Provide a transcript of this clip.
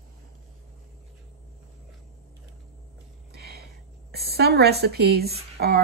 Some recipes are